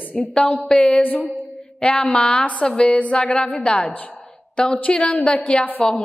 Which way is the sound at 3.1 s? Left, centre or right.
Left.